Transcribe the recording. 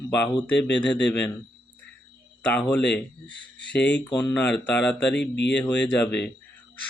বাহুতে বেঁধে দেবেন, তাহলে সেই কন্যার তাড়াতাড়ি বিয়ে হয়ে যাবে।